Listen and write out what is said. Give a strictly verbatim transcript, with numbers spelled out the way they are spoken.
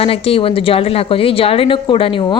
ನಿಧಾನಕ್ಕೆ ಈ ಒಂದು ಜಾಲರಿಲಿ ಹಾಕೋತೀವಿ. ಜಾಲರಿನೂ ಕೂಡ ನೀವು.